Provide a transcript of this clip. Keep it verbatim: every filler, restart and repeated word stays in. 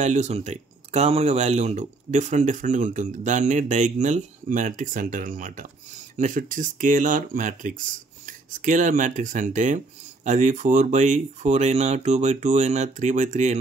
Values ఉంటాయి, కామన్గా value ఉండవు, డిఫరెంట్ డిఫరెంట్గా ఉంటుంది. దాన్ని డయాగ్నల్ మ్యాట్రిక్స్ అంటారు అనమాట. నెక్స్ట్ వచ్చి scalar matrix. Scalar matrix అంటే అది four by four అయినా, two by two అయినా, three by three అయినా.